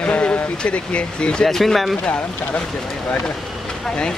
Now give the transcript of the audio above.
पीछे देखिए। Yasmin ma'am. आराम से, आराम से भाई। Thank.